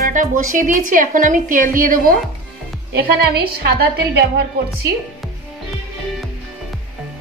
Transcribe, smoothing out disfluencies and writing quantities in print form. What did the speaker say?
কড়াটা বসিয়ে দিয়েছি, এখন আমি তেল দিয়ে দেবো। এখানে আমি সাদা তেল ব্যবহার করছি।